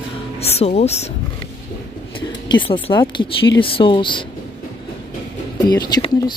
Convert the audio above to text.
Соус. Кисло-сладкий чили соус. Перчик нарисован.